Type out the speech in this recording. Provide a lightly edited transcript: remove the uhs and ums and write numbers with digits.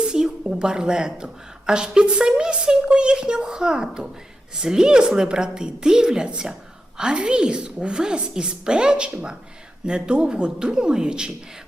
Їх у Барлету, аж під самісіньку їхню хату. Злізли брати, дивляться, а віз увесь із печива, недовго думаючи,